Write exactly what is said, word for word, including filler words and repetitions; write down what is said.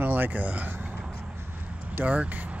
Like a dark